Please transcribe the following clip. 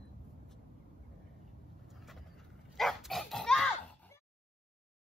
No!